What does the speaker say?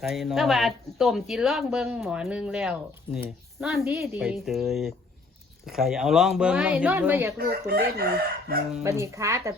ไข่น้อย แต่ว่าต้มกินลองเบิ่งหมอหนึงแล้ว นี่ นอนดีดี ใบเตยไข่เอาลองเบิ่ง ไม่ ลองเฮ็ดเบิ่ง นอนบ่อยากลุกคุณเด้นี่ อืม บัดนี้ขาแต่